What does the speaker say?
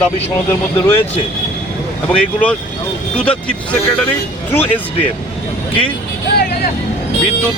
দাবি সনদের মধ্যে রয়েছে এবং এগুলো to the chief secretary through SDM কি বিদ্যুৎ।